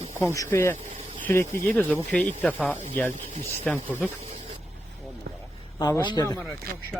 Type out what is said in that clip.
Komşu köye sürekli geliyoruz da bu köye ilk defa geldik. Bir sistem kurduk. Abi hoş geldin. Numara çok.